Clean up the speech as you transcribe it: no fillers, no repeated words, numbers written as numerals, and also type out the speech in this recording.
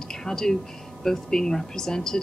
Cadw both being represented.